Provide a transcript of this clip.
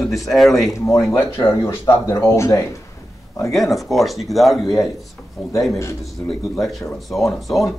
To this early morning lecture and you're stuck there all day. Again, of course, you could argue, yeah, it's full day, maybe this is a really good lecture and so on and so on.